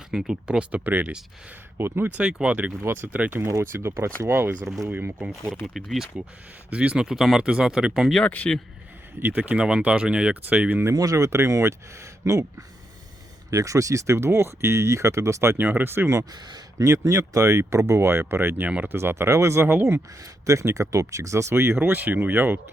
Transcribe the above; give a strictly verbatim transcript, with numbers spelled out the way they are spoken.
Ну, тут просто прелесть. От, ну і цей квадрик в двадцять третьому році допрацювали, зробили йому комфортну підвіску. Звісно, тут амортизатори пом'якші, і такі навантаження, як цей, він не може витримувати. Ну, якщо сісти вдвох і їхати достатньо агресивно, нет-нет, та й пробиває передній амортизатор. Але загалом техніка топчик. За свої гроші, ну, я от.